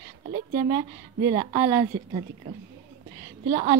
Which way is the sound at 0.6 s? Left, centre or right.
Centre.